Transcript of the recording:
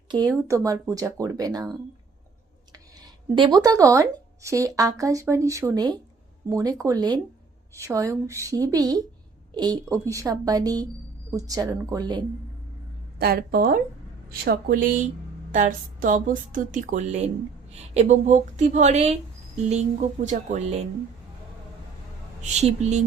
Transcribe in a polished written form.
কেউ তোমার পূজা করবে না। দেবতাগণ সেই আকাশবাণী শুনে মনে করলেন স্বয়ং শিবই এই অভিশাপবাণী উচ্চারণ করলেন। তারপর সকলেই তার স্তবস্তুতি করলেন এবং ভক্তিভরে লিঙ্গ পূজা করলেন। শিবলিঙ্গ।